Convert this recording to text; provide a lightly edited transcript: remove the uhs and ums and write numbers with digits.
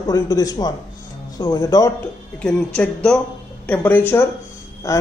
According to this one. So in the dot you can check the temperature. And